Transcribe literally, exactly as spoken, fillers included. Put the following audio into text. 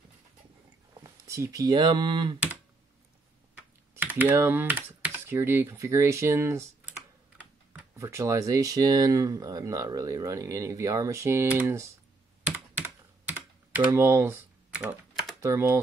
T P M, T P M, security configurations, virtualization. I'm not really running any V R machines. Thermals, oh, thermals.